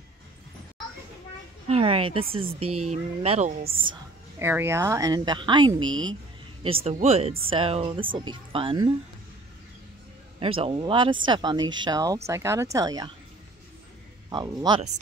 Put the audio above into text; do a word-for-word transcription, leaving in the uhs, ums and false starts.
All right, this is the metals area, and behind me is the wood, so this will be fun. There's a lot of stuff on these shelves, I gotta tell ya. A lot of stuff.